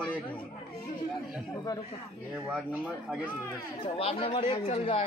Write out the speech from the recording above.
1 में ये ward number आगे चलो। वार्ड नंबर 1 चल जाए।